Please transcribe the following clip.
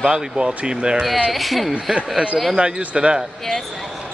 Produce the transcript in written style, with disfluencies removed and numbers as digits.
Volleyball team there. Yeah. I said, I'm not used to that. Yeah, it's nice.